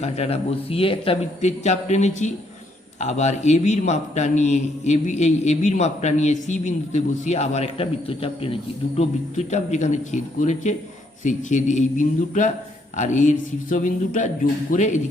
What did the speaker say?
কাঁটাটা বসিয়ে একটা বৃত্তের চাপ টেনেছি। আবার এবির মাপটা নিয়ে এই এবির মাপটা নিয়ে সি বিন্দুতে বসিয়ে আবার একটা বৃত্তচাপ টেনেছি। দুটো বৃত্তচাপ যেখানে ছেদ করেছে সেই ছেদ এই বিন্দুটা আর এর শীর্ষবিন্দুটা যোগ করে এদিকে।